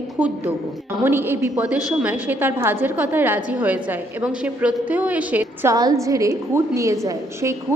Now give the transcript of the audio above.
খুদ দেবো। ব্রাহ্মণী এই বিপদের সময় সে তার ভাজের কথায় রাজি হয়ে যায় এবং সে প্রত্যহ এসে চাল ঝেড়ে খুদ নিয়ে যায়। সেই খুদ।